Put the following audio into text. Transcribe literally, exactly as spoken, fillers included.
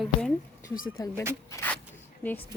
থাকবেন, সুস্থ থাকবেন। নেক্সট।